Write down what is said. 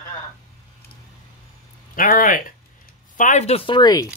All right. 5-3.